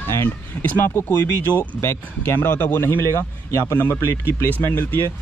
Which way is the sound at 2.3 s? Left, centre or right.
Left.